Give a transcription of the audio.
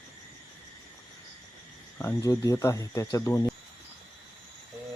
आणि जो देत आहे त्याच्या दोन्ही.